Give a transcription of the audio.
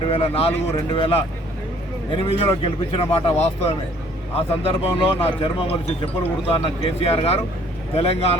2004, 2008లో గెలిపించిన మాట వాస్తవమే. ఆ సందర్భంలో నా చర్మం ఒలిచి చెప్పులు కుడతా అన్న కేసీఆర్ గారు తెలంగాణ.